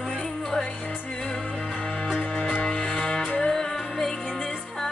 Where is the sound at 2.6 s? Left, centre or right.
Centre.